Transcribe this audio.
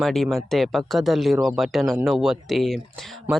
ಮಾಡಿ ಮತ್ತು ಪಕ್ಕದಲ್ಲಿರುವ ಬಟನನ್ನು ಒತ್ತಿ.